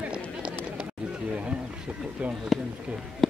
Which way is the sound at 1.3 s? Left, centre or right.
Right.